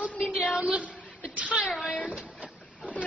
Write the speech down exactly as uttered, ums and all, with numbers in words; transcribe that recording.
Me down with a tire iron.